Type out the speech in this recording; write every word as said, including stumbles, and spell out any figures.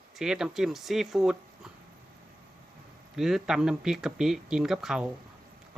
สิเฮ็ดน้ำจิ้มซีฟู้ด หรือตำน้ำพริกกะปิกินกับข้าว